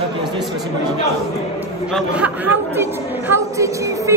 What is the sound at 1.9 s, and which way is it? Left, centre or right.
A woman's voice, centre.